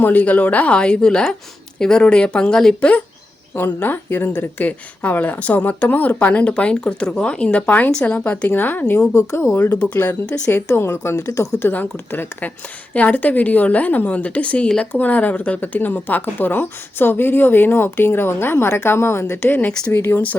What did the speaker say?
மொழிகளோட ஆய்வில் இவருடைய பங்களிப்பு ஒன்றா இருந்திருக்கு. அவ்வளோதான். ஸோ மொத்தமாக ஒரு 12 பாயிண்ட் கொடுத்துருக்கோம். இந்த பாயிண்ட்ஸ் எல்லாம் பார்த்தீங்கன்னா new book old புக்கிலேருந்து சேர்த்து உங்களுக்கு வந்துட்டு தொகுத்து தான் கொடுத்துருக்குறேன். அடுத்த வீடியோவில் நம்ம வந்துட்டு சி இலக்குவனார் அவர்கள் பற்றி நம்ம பார்க்க போகிறோம். ஸோ வீடியோ வேணும் அப்படிங்கிறவங்க மறக்காமல் வந்துட்டு நெக்ஸ்ட் வீடியோன்னு சொல்லி.